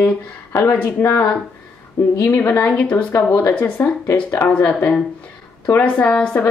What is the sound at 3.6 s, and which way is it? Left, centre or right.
Speech, left.